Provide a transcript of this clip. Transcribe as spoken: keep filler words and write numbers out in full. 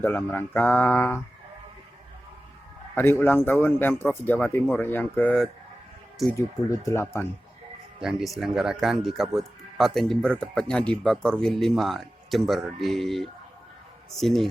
Dalam rangka hari ulang tahun Pemprov Jawa Timur yang ke tujuh puluh delapan yang diselenggarakan di Kabupaten Jember, tepatnya di Bakorwil lima Jember di sini.